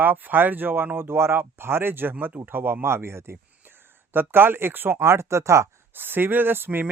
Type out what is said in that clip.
Fire જવાનો દ્વારા ભારે જહેમત ઉઠાવવામાં આવી હતી. તત્કાલ 108 તથા સિવિલ સ્મીમેર.